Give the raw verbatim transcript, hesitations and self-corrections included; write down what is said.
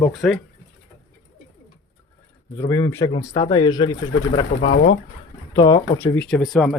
Boksy. Zrobimy przegląd stada. Jeżeli coś będzie brakowało, to oczywiście wysyłam.